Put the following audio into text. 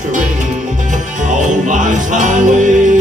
On life's highway.